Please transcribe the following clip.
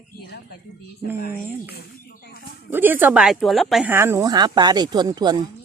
แม่น อยู่ดีสบายตัวแล้วไปหาหนูหาปลาได้ทวนทวน